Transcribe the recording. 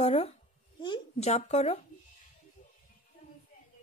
করো, জাপ করো।